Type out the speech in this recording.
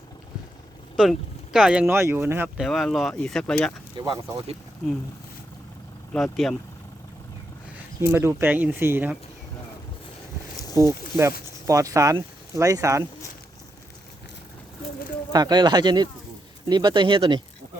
ต้นกล้ายังน้อยอยู่นะครับ แต่ว่ารออีกสักระยะ แกว่างเสาร์อาทิตย์ รอเตรียม นี่มาดูแปลงอินทรีย์นะครับ ปลูกแบบปลอดสารไร้สาร ผักหลายๆชนิด นี่ butterhead ตัวนี้